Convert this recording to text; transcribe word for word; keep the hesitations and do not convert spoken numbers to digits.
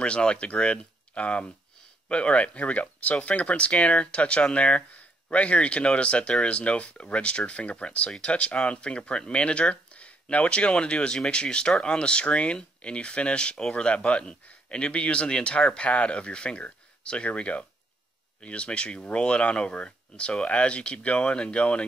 Reason I like the grid. Um, but all right, here we go. So fingerprint scanner, touch on there. Right here you can notice that there is no registered fingerprint. So you touch on Fingerprint Manager. Now what you're gonna wanna do is you make sure you start on the screen and you finish over that button. And you'll be using the entire pad of your finger. So here we go. You just make sure you roll it on over. And so as you keep going and going and